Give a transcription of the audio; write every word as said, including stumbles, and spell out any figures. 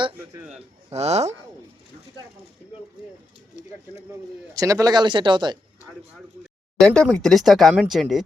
ఆ? చిన్నపిల్లకాయలకు సెట్ అవుతాయి. ఏంటో మీకు తెలిస్తే కామెంట్ చేయండి.